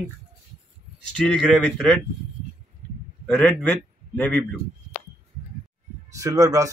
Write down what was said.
Steel grey with red, red with navy blue, silver brass.